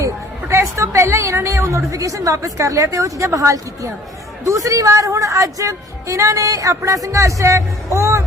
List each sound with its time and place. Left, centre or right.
0.8 s a woman's voice: right